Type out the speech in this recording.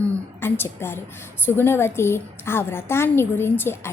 అని చెప్పారు. సుగుణవతి ఆ వ్రతాన్ని గురించి.